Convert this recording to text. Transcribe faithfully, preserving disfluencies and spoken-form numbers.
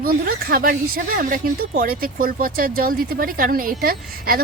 বন্ধুরা, খাবার হিসাবে আমরা কিন্তু পরেতে খোল পচার জল দিতে পারি, কারণ এটা একদম।